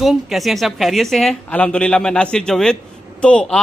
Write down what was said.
कैसे हैं सब, खैरियत से हैं? अल्हम्दुलिल्लाह। मैं नासिर जावेद। तो।